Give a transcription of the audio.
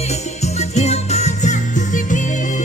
มาเที่ยวบ้านฉันสิพี่